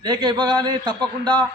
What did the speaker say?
లేఖ ఇవ్వగానే తప్పకుండా.